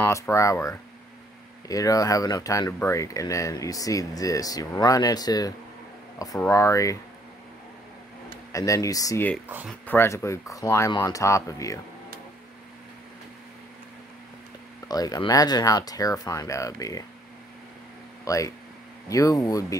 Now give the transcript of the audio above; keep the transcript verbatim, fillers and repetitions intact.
Miles per hour. You don't have enough time to brake, and then you see this. You run into a Ferrari, and then you see it practically climb on top of you. Like, imagine how terrifying that would be. Like, you would be